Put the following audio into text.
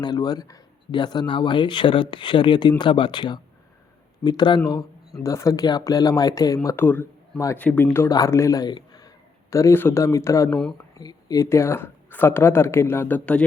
चॅनलवर, ज्याचं नाव आहे शर्यतींचा बादशाह. मित्रांनो, जसं की आपल्याला माहिती आहे, मथुर मागची बिनजोड हारलेला आहे. तरीसुद्धा मित्रांनो, येत्या 17 तारखेला दत्ताजी.